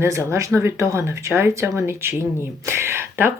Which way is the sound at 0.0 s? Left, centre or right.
Right.